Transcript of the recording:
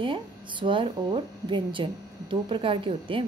हैं स्वर और व्यंजन, दो प्रकार के होते हैं।